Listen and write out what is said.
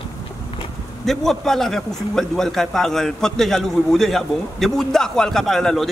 Depi w ap pale avèk yon fi ou wè l di w al kay paran l, pòt deja louvri pou ou deja bon. Depi w dakò al kay paran l la, lè w.